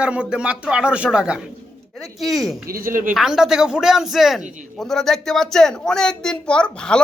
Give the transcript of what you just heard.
মধ্যে মাত্র 1800 টাকা। এটা কি আন্ডা থেকে ফুটে আনছেন? বন্ধুরা দেখতে পাচ্ছেন, অনেক দিন পর ভালো।